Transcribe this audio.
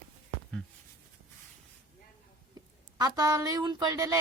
आता लई ऊन पडलेलं आहे.